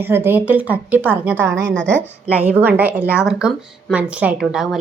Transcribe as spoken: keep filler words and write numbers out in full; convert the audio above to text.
ഹൃദയത്തിൽ തട്ടി പറഞ്ഞതാണ് എന്നത് ലൈവ് കണ്ട എല്ലാവർക്കും മനസ്സിലായിട്ടുണ്ടാകും.